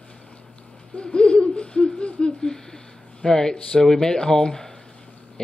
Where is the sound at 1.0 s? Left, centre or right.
Left.